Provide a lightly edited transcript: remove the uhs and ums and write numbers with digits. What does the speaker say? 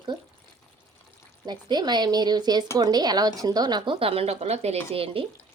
నచ్చితే మీరు చేసుకోండి, ఎలా వచ్చిందో నాకు కామెంట్ రూపంలో తెలియజేయండి.